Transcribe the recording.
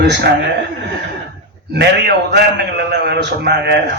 பேசினாங்க, நிறைய உதாரணங்கள் எல்லாம் வேற சொன்னாங்க.